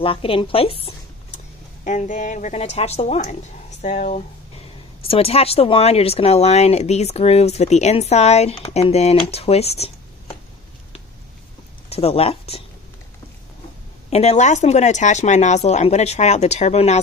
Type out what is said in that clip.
Lock it in place, and then we're going to attach the wand. So attach the wand, you're just going to align these grooves with the inside and then twist to the left. And then last, I'm going to attach my nozzle. I'm going to try out the turbo nozzle.